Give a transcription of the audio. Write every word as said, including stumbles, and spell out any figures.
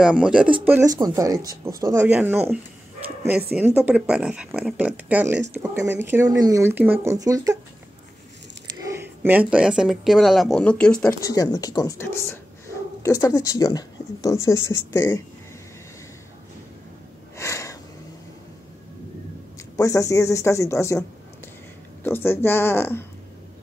Vamos, ya después les contaré, chicos. Todavía no me siento preparada para platicarles lo que me dijeron en mi última consulta. Vean, todavía se me quebra la voz. No quiero estar chillando aquí con ustedes. Quiero estar de chillona. Entonces, este, pues así es esta situación. Entonces ya.